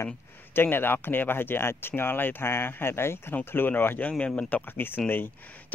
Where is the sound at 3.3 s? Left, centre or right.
Left.